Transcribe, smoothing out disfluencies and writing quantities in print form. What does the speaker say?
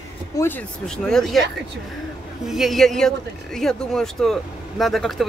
Очень смешно. Я хочу. Я думаю, что надо как-то.